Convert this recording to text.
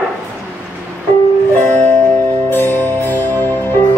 (no speech)